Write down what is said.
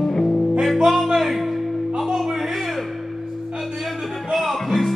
Hey, barmaid, I'm over here at the end of the bar. Please.